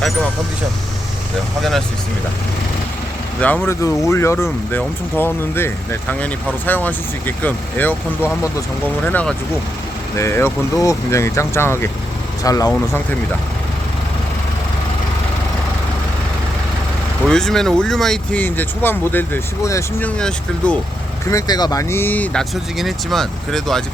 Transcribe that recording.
깔끔한 컨디션 확인할 수 있습니다. 네, 아무래도 올 여름 엄청 더웠는데 당연히 바로 사용하실 수 있게끔 에어컨도 한 번 더 점검을 해놔가지고 에어컨도 굉장히 짱짱하게 잘 나오는 상태입니다. 뭐 요즘에는 All New 마이티 이제 초반 모델들 15년, 16년식들도 금액대가 많이 낮춰지긴 했지만 그래도 아직